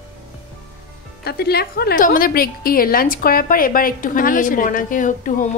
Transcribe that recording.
তাতে লেখো। তো আমাদের ব্রেক লাঞ্চ করার পর এবার একটুখানি মনাকে একটু হোমওয়ার্ক।